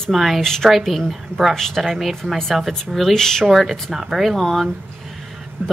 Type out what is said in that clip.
My striping brush that I made for myself. It's really short, it's not very long.